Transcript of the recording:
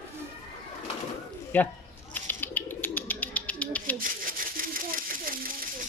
Gel.